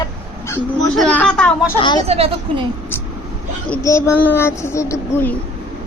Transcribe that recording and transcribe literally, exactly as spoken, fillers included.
মশারি পাতাও, মশা ঢুকে যাবে এতক্ষণে। এটাই বানানো আছে শুধু গুলি।